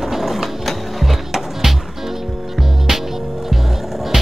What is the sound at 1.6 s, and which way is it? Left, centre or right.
Music, centre.